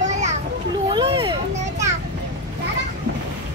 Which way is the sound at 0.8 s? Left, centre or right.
Centre.